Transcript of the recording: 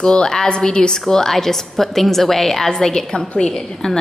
School, as we do school, I just put things away as they get completed. And